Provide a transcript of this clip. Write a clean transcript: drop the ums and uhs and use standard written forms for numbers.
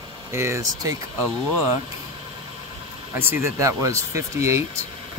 is take a look. I see that that was 58.